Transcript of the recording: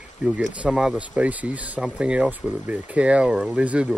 You'll get some other species, something else, whether it be a cow or a lizard.